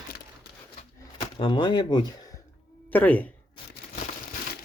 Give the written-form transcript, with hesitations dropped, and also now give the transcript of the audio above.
А має бути три.